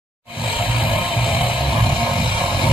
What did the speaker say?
(no speech)